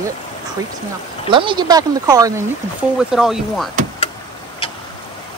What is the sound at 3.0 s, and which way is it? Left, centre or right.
Speech, centre.